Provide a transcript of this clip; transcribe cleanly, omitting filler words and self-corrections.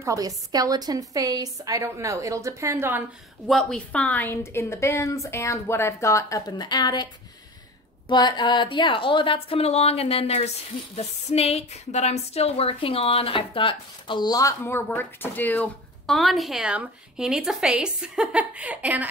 Probably a skeleton face. I don't know. It'll depend on what we find in the bins and what I've got up in the attic. But yeah, all of that's coming along. And then there's the snake that I'm still working on. I've got a lot more work to do on him. He needs a face. And